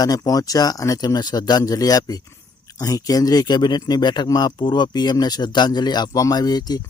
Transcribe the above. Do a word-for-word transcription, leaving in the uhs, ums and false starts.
પહોંચ્યા અને તેમને શ્રદ્ધાંજલિ આપી. અહીં કેન્દ્રીય કેબિનેટની બેઠકમાં પૂર્વ પીએમને શ્રદ્ધાંજલિ આપવામાં આવી હતી.